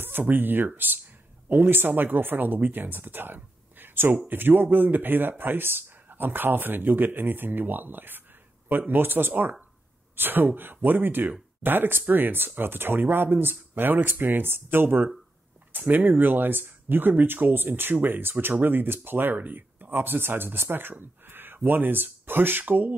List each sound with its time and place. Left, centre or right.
0.0 s speech: right
21.0 s a sound: right
21.6 s speech: right